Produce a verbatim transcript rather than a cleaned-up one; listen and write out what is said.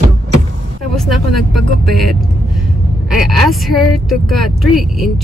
Tapos na ako nagpagupit. I asked her to cut three inches.